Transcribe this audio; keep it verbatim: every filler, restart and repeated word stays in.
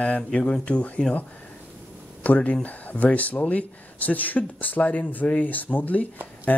And you're going to, you know, put it in very slowly. So it should slide in very smoothly.